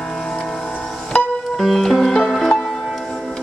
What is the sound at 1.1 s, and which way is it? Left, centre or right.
Music, left.